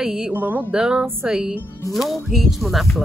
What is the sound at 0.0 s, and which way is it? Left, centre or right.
Speech, centre.